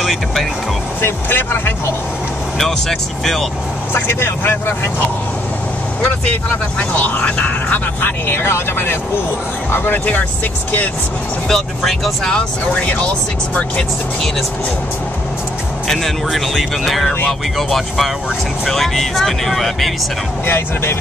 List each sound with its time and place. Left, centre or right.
0.0 s speech: centre
1.0 s speech: left
2.6 s speech: centre
3.9 s speech: left
6.9 s speech: left
11.4 s speech: centre
12.4 s speech: left
15.9 s speech: centre
20.4 s speech: left